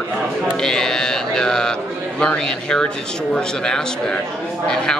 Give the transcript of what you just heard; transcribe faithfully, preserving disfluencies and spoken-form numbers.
And uh, learning and heritage tourism aspect, and how